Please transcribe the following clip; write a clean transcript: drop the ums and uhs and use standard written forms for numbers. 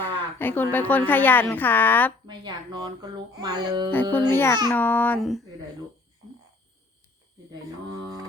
ไทคุณเป็นคนขยันครับ ไม่อยากนอนก็ลุกมาเลย ไทคุณไม่อยากนอน ไปไหนลูก ไปไหนนอ